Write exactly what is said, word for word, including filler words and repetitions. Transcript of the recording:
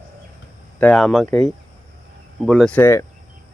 তাই আমাকেই বলেছে।